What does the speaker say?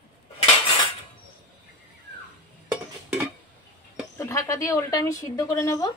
তো ঢাকা দিয়ে ওলটা আমি সিদ্ধ করে নেব।